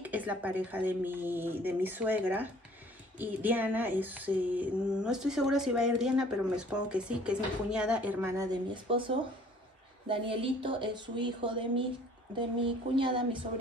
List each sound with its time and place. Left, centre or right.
0.0 s female singing: centre
10.0 s speech: centre